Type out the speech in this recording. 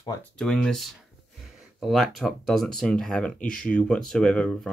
Why it's doing this. The laptop doesn't seem to have an issue whatsoever.